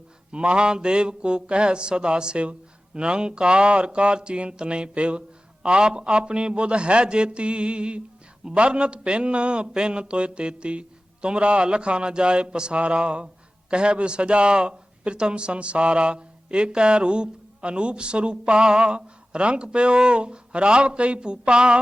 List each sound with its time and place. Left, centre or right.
0.3 s a man's voice: right